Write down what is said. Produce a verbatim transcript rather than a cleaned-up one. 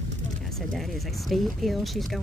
I said that is a steep hill she's going.